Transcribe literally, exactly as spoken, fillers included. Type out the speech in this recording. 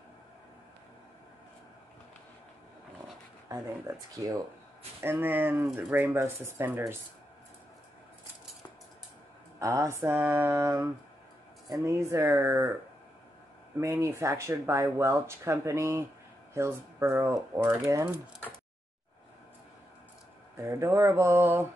I think that's cute. And then the rainbow suspenders. Awesome. And these are manufactured by Welch Company, Hillsboro, Oregon. They're adorable.